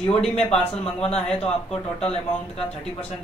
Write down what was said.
COD में parcel मंगवाना है तो आपको टोटल अमाउंट का 30%